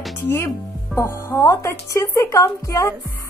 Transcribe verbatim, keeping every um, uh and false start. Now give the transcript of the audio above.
ये बहुत अच्छे से काम किया।